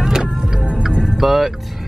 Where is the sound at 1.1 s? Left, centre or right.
Centre.